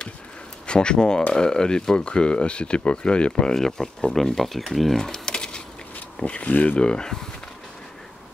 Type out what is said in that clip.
Franchement, à cette époque-là, il n'y a pas de problème particulier, hein, pour ce qui est de.